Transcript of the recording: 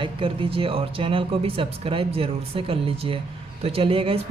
Like कर दीजिए और चैनल को भी सब्सक्राइब ज़रूर से कर लीजिए। तो चलिए गाइस।